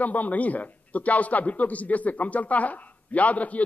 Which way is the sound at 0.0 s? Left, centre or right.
Left.